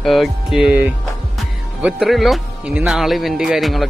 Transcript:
Okay, അപ്പൊ ഇത്രയേ ഉള്ളൂ. ഇനി നാളെ ഇവന്റ് കാര്യങ്ങളൊക്കെ.